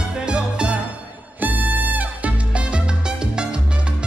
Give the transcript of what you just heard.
Celosa.